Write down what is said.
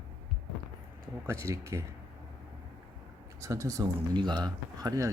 똑같이 이렇게 선천성으로 무늬가 화려하게.